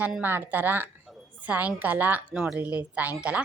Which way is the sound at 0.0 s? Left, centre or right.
Centre.